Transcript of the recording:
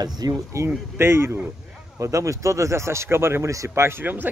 Brasil inteiro. Rodamos todas essas câmaras municipais. Tivemos